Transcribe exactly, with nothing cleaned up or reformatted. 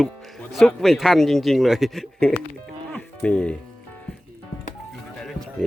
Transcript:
ซุกไม่ทันจริง ๆ เลย นี่